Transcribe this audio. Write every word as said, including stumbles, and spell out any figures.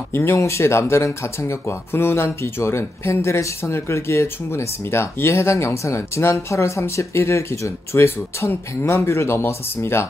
임영웅 씨의 남다른 가창력과 훈훈한 비주얼은 팬들의 시선을 끌기에 충분했습니다. 이에 해당 영상은 지난 팔월 삼십일일 기준 조회수 천백만 뷰를 넘어섰습니다.